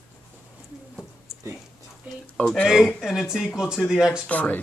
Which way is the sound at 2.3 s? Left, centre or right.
Centre.